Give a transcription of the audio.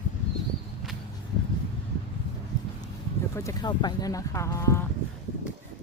เดี๋ยวก็จะเข้าไปแล้วนะคะ